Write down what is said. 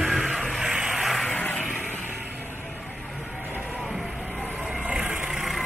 (no speech)